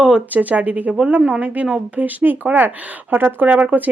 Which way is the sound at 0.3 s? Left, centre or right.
Right.